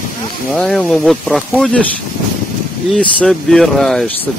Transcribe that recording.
Не знаю, ну вот проходишь и собираешь.